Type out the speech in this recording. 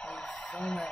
Zoom.